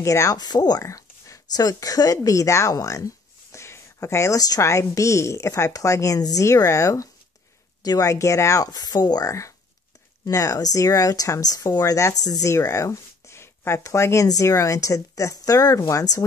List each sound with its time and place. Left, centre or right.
0.0 s a woman's voice: left
0.4 s speech: left
0.8 s a woman's voice: left
10.2 s speech: left